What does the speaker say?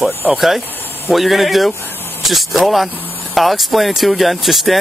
Okay? What you're going to do, just hold on. I'll explain it to you again. Just stand.